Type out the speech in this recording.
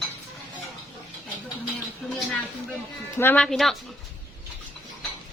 มามาพี่น้อง